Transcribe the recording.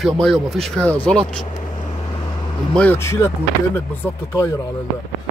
فيها مية ومفيش فيها زلط، المية تشيلك وكانك بالظبط طاير على.